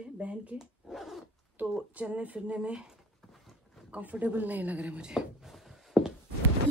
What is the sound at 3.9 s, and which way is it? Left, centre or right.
Speech, right.